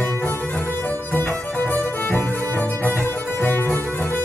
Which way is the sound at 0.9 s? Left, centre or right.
Left.